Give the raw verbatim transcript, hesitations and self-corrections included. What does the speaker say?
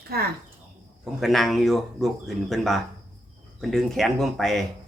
ค่ะ ผมก็นั่งอยู่ลุกขึ้นเพิ่นว่าเพิ่นดึงแขนผมไป